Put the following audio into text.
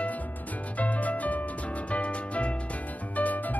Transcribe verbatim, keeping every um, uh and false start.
(no speech)